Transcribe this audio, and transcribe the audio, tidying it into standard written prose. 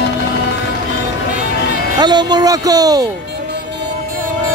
Hello, Morocco.